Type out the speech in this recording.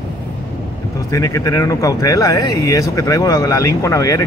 Entonces tiene que tener uno cautela, ¿eh? Y eso que traigo la Lincoln Navigator.